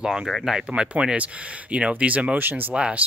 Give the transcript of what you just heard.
Longer at night. But my point is, you know, these emotions last.